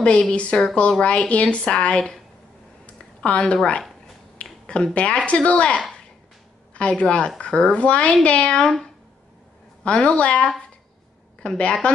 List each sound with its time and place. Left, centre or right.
0.0 s speech: left
3.2 s a woman's voice: left
7.0 s speech: left
9.8 s speech: left